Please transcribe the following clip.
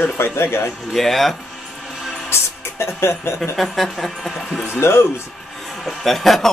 To fight that guy. Yeah. His nose. What the hell?